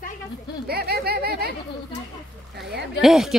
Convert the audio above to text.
Ve, ve, ve, ve, ve. Es que